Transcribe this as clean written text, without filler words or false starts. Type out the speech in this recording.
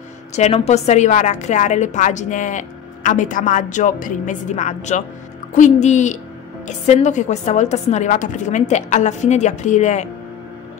Cioè non posso arrivare a creare le pagine a metà maggio per il mese di maggio. Quindi, essendo che questa volta sono arrivata praticamente alla fine di aprile.